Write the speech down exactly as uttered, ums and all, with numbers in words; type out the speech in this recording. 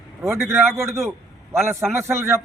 రోడ్డుకి రాకూడదు. వాళ్ళ సమస్యలు చెప్ప.